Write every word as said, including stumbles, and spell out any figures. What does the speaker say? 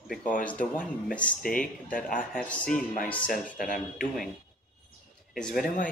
Because the one mistake that I have seen myself that I'm doing is whenever I